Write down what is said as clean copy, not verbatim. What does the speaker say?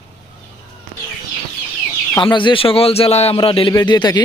আমরা যে সকল জেলায় আমরা ডেলিভারি দিয়ে থাকি।